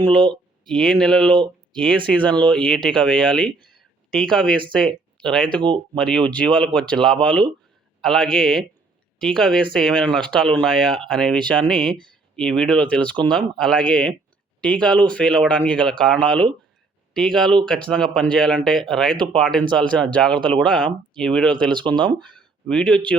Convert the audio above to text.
లో ఏ నెలలో ఏ సీజన్లో ఏ టీకా వేయాలి, టీకా వేస్తే రైతుకు మరియు జీవాలకు వచ్చే లాభాలు, అలాగే టీకా వేస్తే ఏమైనా నష్టాలు ఉన్నాయా అనే విషయాన్ని ఈ వీడియోలో తెలుసుకుందాం. అలాగే టీకాలు ఫెయిల్ అవ్వడానికి గల కారణాలు, టీకాలు ఖచ్చితంగా పనిచేయాలంటే రైతు పాటించాల్సిన జాగ్రత్తలు కూడా ఈ వీడియోలో తెలుసుకుందాం. వీడియో.